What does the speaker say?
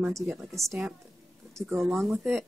Month you get like a stamp to go along with it.